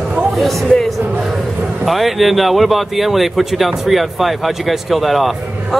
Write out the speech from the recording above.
Just amazing. All right, and then what about the end when they put you down 3-on-5? How'd you guys kill that off?